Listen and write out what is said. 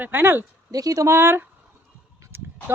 Final দেখি তোমার।